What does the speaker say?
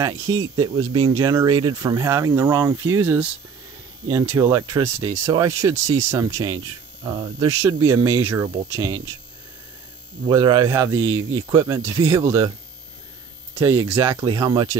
That heat that was being generated from having the wrong fuses into electricity. So I should see some change. There should be a measurable change. Whether I have the equipment to be able to tell you exactly how much